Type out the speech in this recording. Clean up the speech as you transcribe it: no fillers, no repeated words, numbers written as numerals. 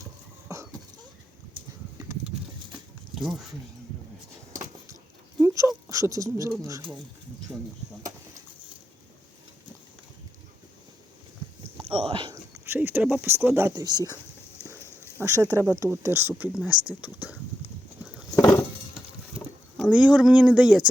То що з ним робити? Нічого, а що ти з ним зробиш? Нічого не стане. Ой, ще їх треба поскладати всіх. А ще треба ту тирсу підмести тут. Але Ігор мені не дається.